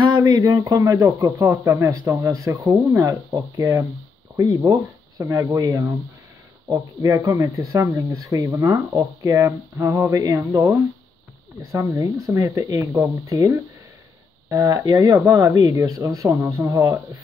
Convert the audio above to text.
Här videon kommer dock att prata mest om recensioner och skivor som jag går igenom. Och vi har kommit till samlingsskivorna och här har vi en då samling som heter En gång till. Jag gör bara videos om sådana som har